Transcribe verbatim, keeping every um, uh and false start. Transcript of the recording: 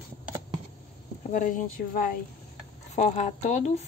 Agora, a gente vai forrar todo o